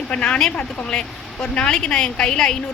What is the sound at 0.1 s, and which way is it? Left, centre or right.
A woman's voice, left.